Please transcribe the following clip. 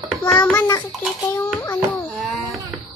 Mama, nakikita yung ano. Ah.